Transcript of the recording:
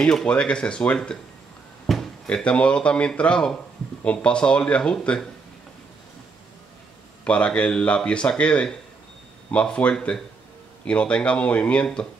Puede que se suelte. Este modelo también trajo un pasador de ajuste para que la pieza quede más fuerte y no tenga movimiento.